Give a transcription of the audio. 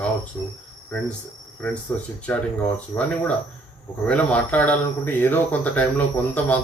కావచ్చు, ఫ్రెండ్స్తో chit chatting కావచ్చు, ఇవన్నీ కూడా ఒకవేళ మాట్లాడాలనుకుంటే ఏదో కొంత టైంలో కొంత.